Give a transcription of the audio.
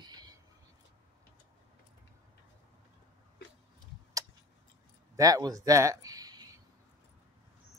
That was that.